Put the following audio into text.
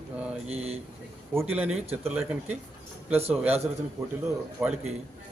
ఈ పోటీలు అనేవి చిత్రలేఖనకి ప్లస్ వ్యాసరచన పోటీలు వాళ్ళకి.